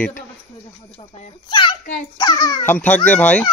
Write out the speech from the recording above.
हम थक गए भाई।